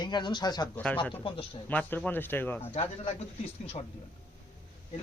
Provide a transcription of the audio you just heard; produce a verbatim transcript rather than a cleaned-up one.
লেহেঙ্গার জন্য সাড়ে সাত গজ, মাত্র পঞ্চাশ টাকা। মাত্র পঞ্চাশ টাকা গজ। যার যেটা লাগবে দুটো স্ক্রিনশট দিবেন।